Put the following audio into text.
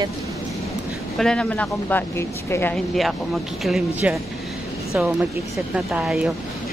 Wala naman akong baggage kaya hindi ako magki-claim dyan. So, mag-exit na tayo.